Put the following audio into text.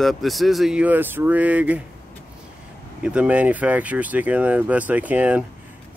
Up. This is a USRig. Get the manufacturer sticker in there the best I can.